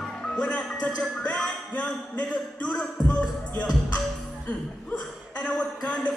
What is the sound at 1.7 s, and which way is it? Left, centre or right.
Speech, centre.